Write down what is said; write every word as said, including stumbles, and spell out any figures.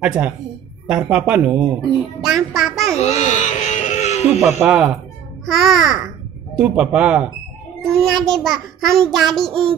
अच्छा, तार पापा नु? तार पापा। तू पापा? हाँ। तू पापा। तू ना देबा हम दादी।